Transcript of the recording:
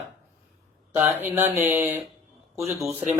تاں ایہناں نے کجھ دوسرے۔